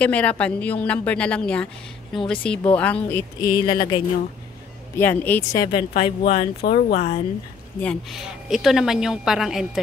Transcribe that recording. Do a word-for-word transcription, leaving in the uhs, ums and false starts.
Kayo mahirapan, yung number na lang niya, yung resibo ang ilalagay nyo. Yan, eight seven five one four one. Yan. Ito naman yung parang enter.